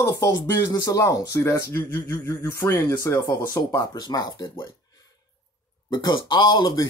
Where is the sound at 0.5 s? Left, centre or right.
Left.